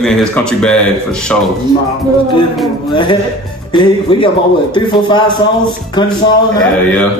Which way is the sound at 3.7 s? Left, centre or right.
Centre.